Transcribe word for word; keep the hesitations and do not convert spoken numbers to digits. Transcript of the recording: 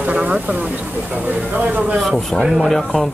そうそう、あんまりあかん。